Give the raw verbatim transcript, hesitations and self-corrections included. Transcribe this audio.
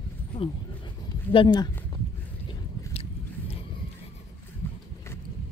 Oh. Done na.